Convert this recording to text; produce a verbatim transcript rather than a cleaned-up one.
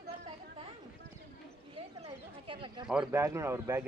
ಅವ್ರ ಬ್ಯಾಗ್ ನೋಡಿ, ಅವ್ರ ಬ್ಯಾಗ್.